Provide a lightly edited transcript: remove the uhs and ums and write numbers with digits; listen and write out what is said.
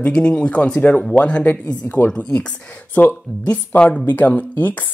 Beginning we consider 100 is equal to x. So this part become x.